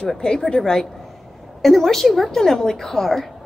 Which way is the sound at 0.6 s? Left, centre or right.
Centre.